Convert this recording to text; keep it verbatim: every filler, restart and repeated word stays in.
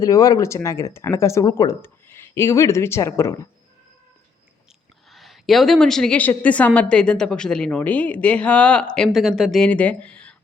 ವ್ಯವಹಾರಗಳು ಚೆನ್ನಾಗಿರುತ್ತೆ, ಹಣಕಾಸು ಉಳ್ಕೊಳ್ಳುತ್ತೆ. ಈಗ ಬಿಡುದು ವಿಚಾರಕ್ಕೆ ಬರೋಣ. ಯಾವುದೇ ಮನುಷ್ಯನಿಗೆ ಶಕ್ತಿ ಸಾಮರ್ಥ್ಯ ಇದ್ದಂಥ ಪಕ್ಷದಲ್ಲಿ ನೋಡಿ, ದೇಹ ಎಂಬತಕ್ಕಂಥದ್ದೇನಿದೆ.